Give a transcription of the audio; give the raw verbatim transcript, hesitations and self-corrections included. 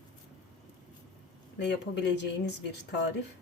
Ve yapabileceğiniz bir tarif.